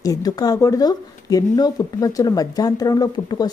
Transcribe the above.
ఎందుకు కాకూడదు? ఎన్నో పుట్టుమచ్చలు మధ్యాంతరంలో.